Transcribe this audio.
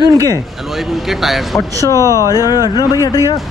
उनके? एलॉय भी उनके, टायर। अच्छा, अरे, अरे, हटना भाई, हट रही है।